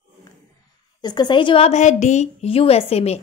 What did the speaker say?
इसका सही जवाब है डी, यूएसए में।